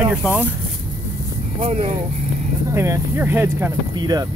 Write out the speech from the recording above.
On your phone? Oh no. Hey man, your head's kind of beat up.